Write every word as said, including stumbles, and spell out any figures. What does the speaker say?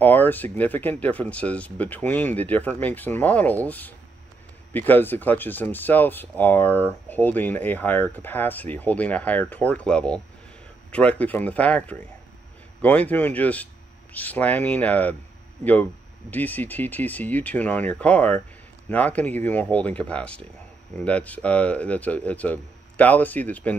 Are significant differences between the different makes and models because the clutches themselves are holding a higher capacity, holding a higher torque level directly from the factory. Going through and just slamming a you know, D C T T C U tune on your car, not gonna give you more holding capacity. And that's, uh, that's a, it's a fallacy that's been